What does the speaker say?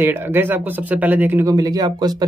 Guys आपको सबसे पहले देखने को मिलेगी, आपको इस पर।